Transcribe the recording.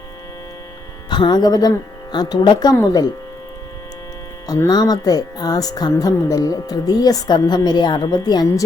ഭാഗവതം ആ തുടക്കം മുതൽ ഒന്നാമത്തെ ആ സ്കന്ധം മുതൽ തൃതീയ സ്കന്ധം വരെ 65.